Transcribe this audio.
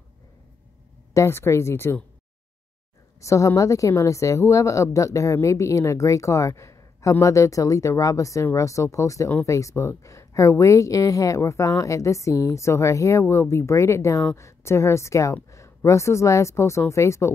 That's crazy too. So her mother came out and said, whoever abducted her may be in a gray car. Her mother, Talitha Robinson Russell, posted on Facebook. Her wig and hat were found at the scene, so her hair will be braided down to her scalp. Russell's last post on Facebook